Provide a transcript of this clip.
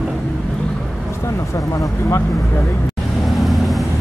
Quest'anno fermano più macchine che a legno.